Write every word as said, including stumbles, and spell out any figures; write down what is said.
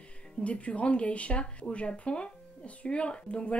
Une des plus grandes geishas au Japon, bien sûr. Donc voilà.